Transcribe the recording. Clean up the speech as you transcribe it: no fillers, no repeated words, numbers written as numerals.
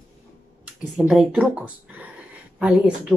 Que siempre hay trucos, ¿vale? Y ese truco